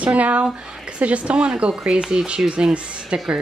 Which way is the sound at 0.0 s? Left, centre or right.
Right.